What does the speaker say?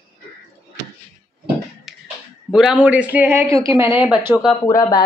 बुरा मूड इसलिए है क्योंकि मैंने बच्चों का पूरा बैग।